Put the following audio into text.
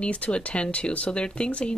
Needs to attend to. So there are things that he